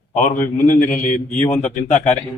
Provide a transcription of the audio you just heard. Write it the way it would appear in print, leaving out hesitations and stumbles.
ಅವರು ಮುಂದಿನ ದಿನದಲ್ಲಿ ಈ ಒಂದು ಇಂಥ ಕಾರ್ಯಕ್ರಮ.